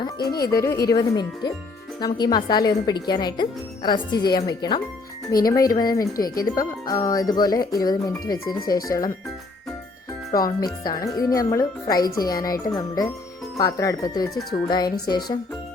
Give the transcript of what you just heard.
ഇനി ഇതൊരു 20 മിനിറ്റ് നമുക്ക് ഈ മസാലയൊന്ന് പിടിക്കാനായിട്ട് റെസ്റ്റ് ചെയ്യാൻ വെക്കണം. മിനിമം 20 മിനിറ്റ് വെക്കുക. ഇതിപ്പം ഇതുപോലെ 20 മിനിറ്റ് വെച്ചതിന് ശേഷമുള്ള പ്രോൺ മിക്സാണ്. ഇതിനി നമ്മൾ ഫ്രൈ ചെയ്യാനായിട്ട് നമ്മുടെ പാത്രം അടുപ്പത്ത് വെച്ച് ചൂടായതിന് ശേഷം